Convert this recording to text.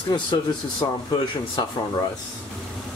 I'm going to serve this with some Persian saffron rice.